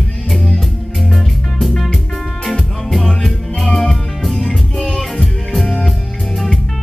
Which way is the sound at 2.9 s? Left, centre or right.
Centre.